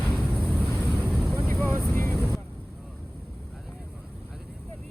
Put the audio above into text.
24 hours TV.